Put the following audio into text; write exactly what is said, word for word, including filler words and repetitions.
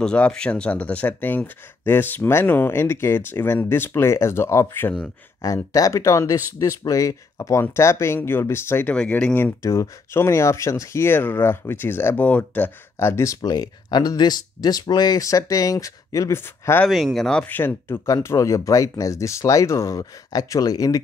Those options under the settings. This menu indicates even display as the option, and tap it on this display. Upon tapping, you will be straight away getting into so many options here, uh, which is about, uh, a display. Under this display settings, you'll be f-, having an option to control your brightness. This slider actually indicates.